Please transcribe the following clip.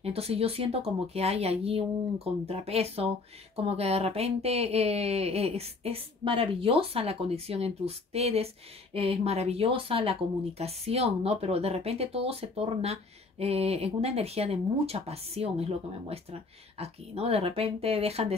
Entonces yo siento como que hay allí un contrapeso, como que de repente es maravillosa la conexión entre ustedes, es maravillosa la comunicación, ¿no? Pero de repente todo se torna en una energía de mucha pasión, es lo que me muestra aquí, ¿no? De repente dejan de